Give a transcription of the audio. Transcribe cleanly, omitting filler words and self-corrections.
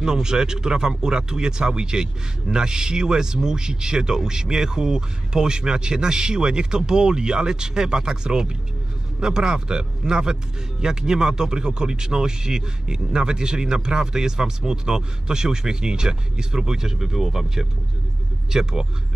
Jedną rzecz, która wam uratuje cały dzień. Na siłę zmusić się do uśmiechu, pośmiać się, na siłę, niech to boli, ale trzeba tak zrobić. Naprawdę, nawet jak nie ma dobrych okoliczności, nawet jeżeli naprawdę jest wam smutno, to się uśmiechnijcie i spróbujcie, żeby było wam ciepło. Ciepło.